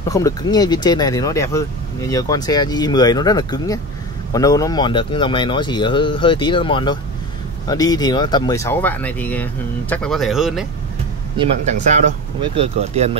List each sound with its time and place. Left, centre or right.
0.1 s speech: centre
11.8 s speech: centre